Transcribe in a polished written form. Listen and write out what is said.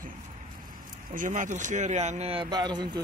وجماعة الخير يعني بعرف انكم.